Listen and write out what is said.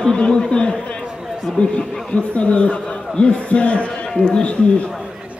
Dovolte, abych představil jezdce pro dnešní.